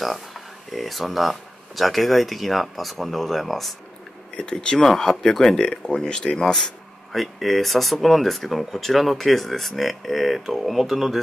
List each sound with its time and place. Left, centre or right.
0.0 s speech: centre
4.4 s speech: centre